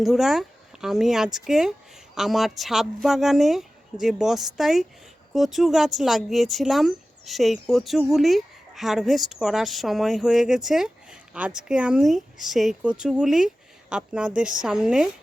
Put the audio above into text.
বন্ধুরা, আমি আজকে আমার ছাদ বাগানে যে বস্তায় কচু গাছ লাগিয়েছিলাম সেই কচুগুলি হারভেস্ট করার সময় হয়ে গেছে। আজকে আমি সেই কচুগুলি আপনাদের সামনে।